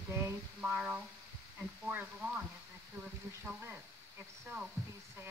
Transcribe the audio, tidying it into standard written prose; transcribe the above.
Today, tomorrow, and for as long as the two of you shall live? If so, please say.